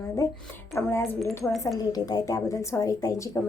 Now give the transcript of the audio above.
त्यामुळे आज व्हिडिओ थोडासा लेट येत आहे, त्याबद्दल सॉरी. ताईंची कमेंट.